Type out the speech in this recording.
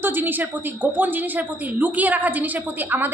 জিনিসের প্রতি, গোপন জিনিসের প্রতি, লুকিয়ে রাখা জিনিসের প্রতি আমাদের।